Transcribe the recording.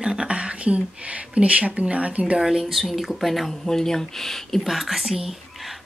Ang aking pinashopping na aking darling. So, hindi ko pa nahuhul yung iba kasi.